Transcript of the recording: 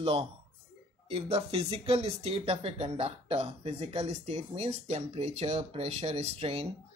Law. If the physical state of a conductor, physical state means temperature, pressure, strain,